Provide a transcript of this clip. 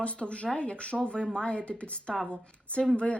Просто вже, якщо ви маєте підставу. Цим ви